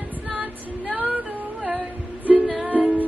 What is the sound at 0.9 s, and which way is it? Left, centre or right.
Music, right.